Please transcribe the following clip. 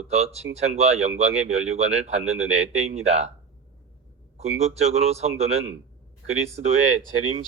칭찬과 영광의 면류관을 받는 은혜의 때입니다. 궁극적으로 성도는 그리스도의 재림.